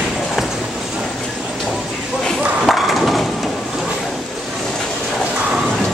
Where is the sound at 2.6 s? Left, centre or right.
Centre.